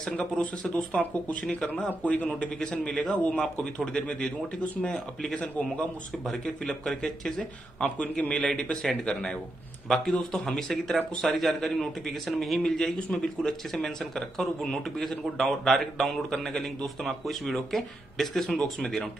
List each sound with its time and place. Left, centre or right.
0.2 s speech: left
7.8 s speech: left
8.8 s speech: centre